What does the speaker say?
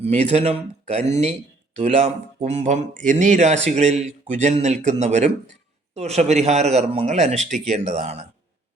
മിഥുനം, കന്നി, തുലാം, കുംഭം എന്നീ രാശികളിൽ കുജൻ നിൽക്കുന്നവരും ദോഷപരിഹാര കർമ്മങ്ങൾ അനുഷ്ഠിക്കേണ്ടതാണ്.